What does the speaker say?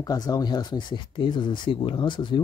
Um casal em relação a incertezas e inseguranças, viu?